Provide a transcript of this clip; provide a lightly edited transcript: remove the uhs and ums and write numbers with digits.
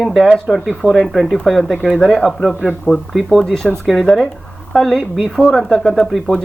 Dash 24 and 25 ಅಂತ ಕೇಳಿದ್ದಾರೆ. Appropriate prepositions ಕೇಳಿದ್ದಾರೆ. ಅಲ್ಲಿ ಬಿಫೋರ್ ಅಂತಕ್ಕಂಥ.